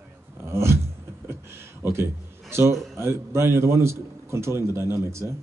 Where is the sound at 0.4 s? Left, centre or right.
Right.